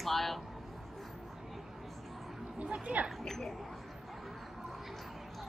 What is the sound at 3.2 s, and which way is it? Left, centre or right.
Speech, centre.